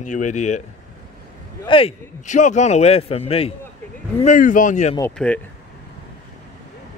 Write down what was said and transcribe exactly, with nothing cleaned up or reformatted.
You idiot. Hey, jog on away from me. Move on, you muppet.